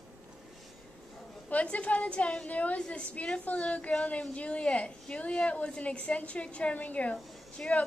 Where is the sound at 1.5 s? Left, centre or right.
Left.